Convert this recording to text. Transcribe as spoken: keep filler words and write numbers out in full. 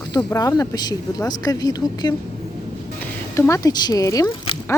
Хто брав, напишіть, будь ласка, відгуки. Томати чері.